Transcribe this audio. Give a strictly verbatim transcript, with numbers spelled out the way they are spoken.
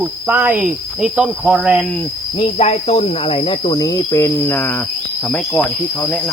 ใต้นี่ต้นคอเรนนี่ได้ต้นอะไรเนี่ยตัวนี้เป็นอ่าสมัยก่อนที่เขาแนะนำ